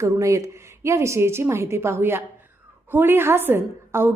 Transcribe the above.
करू नयेत याविषयीची माहिती पाहूया. होळी हा सण.